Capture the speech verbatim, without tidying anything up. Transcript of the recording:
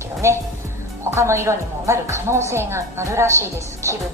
けどね、他の色にもなる可能性があるらしいです。気分。